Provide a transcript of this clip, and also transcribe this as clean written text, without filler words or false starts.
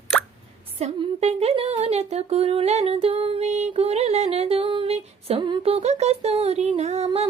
సంపెగ నూనెతో కురులను దువ్వి, కురులను దువ్వి, సొంపుగ కస్తూరి నామ.